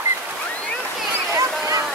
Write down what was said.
Quiero que.